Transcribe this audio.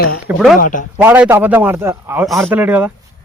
ఇప్పుడు వాడైతే అబద్ధం ఆడతలేడు కదా.